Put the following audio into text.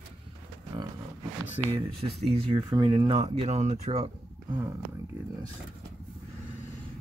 I don't know if you can see it. It's just easier for me to not get on the truck. Oh my goodness.